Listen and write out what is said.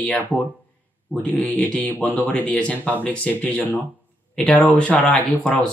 Airport, এটি বন্ধ করে দিয়েছেন পাবলিক সেফটির জন্য। এটা আরও অবশ্য আরও আগেই করা উচিত।